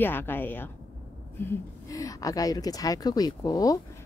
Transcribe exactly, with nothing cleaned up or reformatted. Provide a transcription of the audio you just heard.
아가예요. 아가 이렇게 잘 크고 있고.